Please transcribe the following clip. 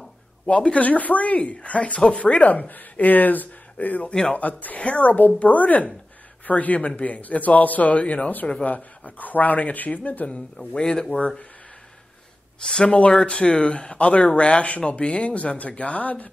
Well, because you're free, right? So freedom is, a terrible burden for human beings. It's also, sort of a crowning achievement and a way that we're similar to other rational beings and to God.